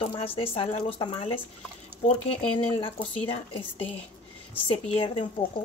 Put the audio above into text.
Más de sal a los tamales, porque en la cocida se pierde un poco.